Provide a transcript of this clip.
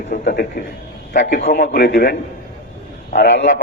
তাকে ক্ষমা করে দিবেন। আর আল্লাহ।